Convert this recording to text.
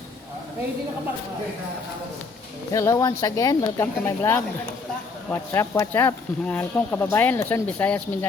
Hello once again, welcome to my vlog. What's up, what's up? Mga kong kababayan, Luzon, Visayas, Mindanao.